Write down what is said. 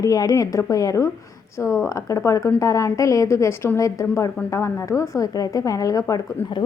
ఆడి నిద్రపోయారు. సో అక్కడ పడుకుంటారా అంటే లేదు, గెస్ట్ రూమ్లో ఇద్దరం పడుకుంటాం అన్నారు. సో ఇక్కడైతే ఫైనల్గా పడుకున్నారు.